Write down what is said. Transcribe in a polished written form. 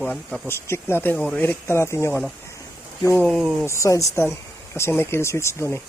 Tapos check natin or erekta natin yung ano, yung side stand kasi may kill switch doon eh.